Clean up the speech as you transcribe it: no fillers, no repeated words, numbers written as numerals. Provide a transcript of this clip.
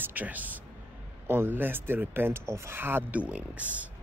Mistress unless they repent of her doings.